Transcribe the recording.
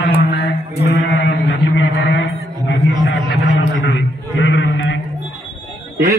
A.